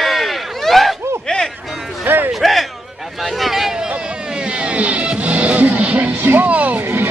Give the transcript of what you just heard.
Whoa!